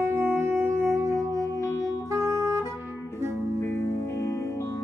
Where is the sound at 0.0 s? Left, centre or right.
Right.